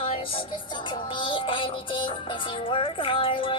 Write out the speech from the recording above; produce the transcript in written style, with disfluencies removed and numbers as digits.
You can be anything if you work hard.